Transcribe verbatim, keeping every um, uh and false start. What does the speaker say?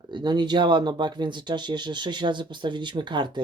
No nie działa, no bo jak w międzyczasie jeszcze sześć razy postawiliśmy kartę.